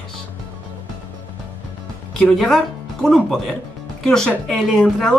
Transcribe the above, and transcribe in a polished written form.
Quiero llegar con un poder. Quiero ser el entrenador.